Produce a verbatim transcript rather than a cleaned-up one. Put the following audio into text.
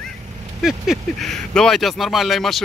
Давайте я с нормальной машины.